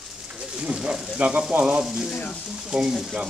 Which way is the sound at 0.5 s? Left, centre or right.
Centre.